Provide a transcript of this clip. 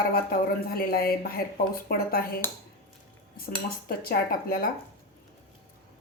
वातावरण झालेलं आहे, बाहेर पाऊस पडत आहे. असं मस्त चाट आपल्याला.